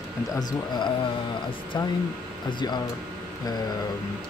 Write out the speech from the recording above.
And as you are.